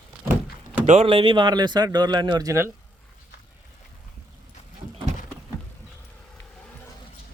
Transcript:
డోర్లు ఏమీ మారలేవు సార్, డోర్లు అన్నీ ఒరిజినల్.